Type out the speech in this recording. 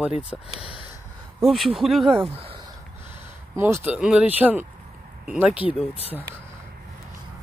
Говорится. В общем, хулиган. Может на речан накидываться.